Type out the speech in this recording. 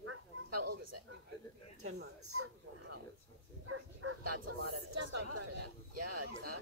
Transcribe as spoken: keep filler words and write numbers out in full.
How old is it? Ten months. Wow. That's a lot of instinct for them. Yeah, exactly.